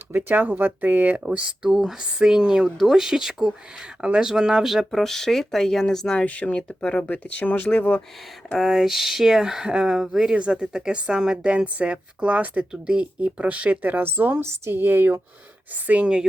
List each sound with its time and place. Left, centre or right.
0.2 s speech: right
2.0 s speech: centre
4.9 s speech: centre
6.1 s speech: left
7.1 s speech: left
8.5 s speech: centre
9.6 s speech: right
9.9 s speech: centre
10.3 s speech: right
10.7 s speech: centre
11.5 s speech: right